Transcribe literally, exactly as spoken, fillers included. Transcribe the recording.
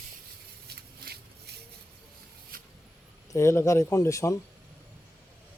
তো এই হলো গাড়ির কন্ডিশন।